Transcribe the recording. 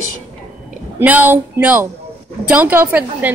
No, no. Don't go for the thin.